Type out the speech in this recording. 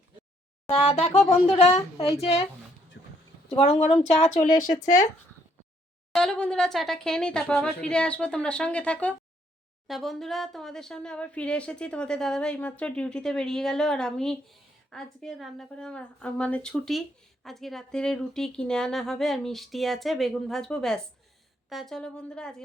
তা দেখো বন্ধুরা, এই যে গরম গরম চা চলে এসেছে। চলো বন্ধুরা, চাটা খেয়ে নিই, তারপর আবার ফিরে আসবো, তোমরা সঙ্গে থাকো। তা বন্ধুরা, তোমাদের সামনে আবার ফিরে এসেছি। তোমাদের দাদাভাই মাত্র ডিউটিতে বেরিয়ে গেল, আর আমি আজকে রান্না করে আমার মানে ছুটি। আজকে রাত্রে রুটি কিনে আনা হবে, আর মিষ্টি আছে, বেগুন ভাজবো, ব্যাস। তা চলো বন্ধুরা, আজকে।